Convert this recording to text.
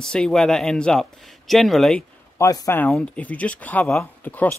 See where that ends up. Generally, I've found if you just cover the cross